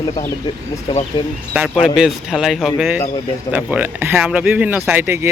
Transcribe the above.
তাহলে বুঝতে পারতেন। তারপরে বেজ ঢালাই হবে, তারপরে বেজ ঢালাই। তারপরে হ্যাঁ, আমরা বিভিন্ন সাইটে গিয়ে।